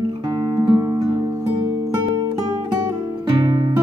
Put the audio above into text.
(no speech)